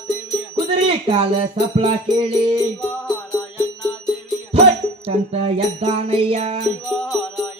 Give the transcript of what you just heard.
ಕುದುರೆ ಕಾಲ ಸಪ್ಳ ಕೇಳಿ ಥಟ್ ಅಂತ ಎದ್ದಾನಯ್ಯ.